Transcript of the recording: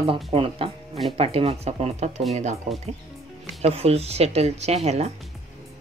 भाग कोणता आणि पाठीमागचा कोणता तो मी दाखवते. ह्या फुल शटलच्या ह्याला.